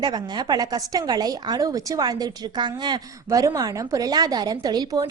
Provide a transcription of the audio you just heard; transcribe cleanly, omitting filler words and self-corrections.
பல கஷ்டங்களை அனுபவிச்சு வாழ்ந்துட்டு இருக்காங்க. வருமானம், பொருளாதாரம், தொழில் போன்ற